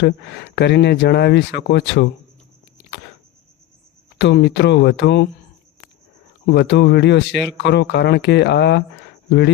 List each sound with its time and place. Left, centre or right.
0.0 s speech: left
4.2 s speech: left
6.4 s speech: left